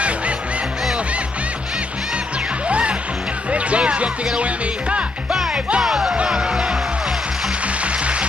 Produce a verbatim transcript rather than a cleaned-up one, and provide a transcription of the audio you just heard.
Dave's yet to get a whammy. five thousand dollars.